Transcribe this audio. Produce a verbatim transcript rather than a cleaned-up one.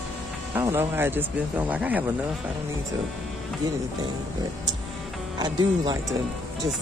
I don't know, I just been feeling like I have enough. I don't need to get anything, but I do like to just